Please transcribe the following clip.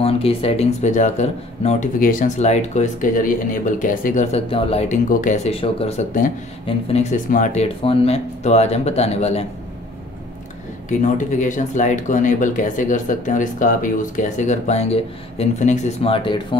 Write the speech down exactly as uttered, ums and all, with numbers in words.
Phone की settings पे जाकर नोटिफिकेशंस लाइट को इसके ज़रिए इनेबल कैसे कर सकते हैं और लाइटिंग को कैसे शो कर सकते हैं Infinix smart eight phone में। तो आज हम बताने वाले हैं कि नोटिफिकेशंस लाइट को इनेबल कैसे कर सकते हैं और इसका आप यूज़ कैसे कर पाएंगे Infinix smart eight phone.